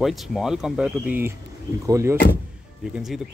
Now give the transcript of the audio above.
Quite small compared to the Koleos. You can see the